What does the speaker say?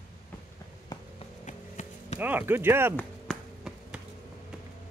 Oh, good job.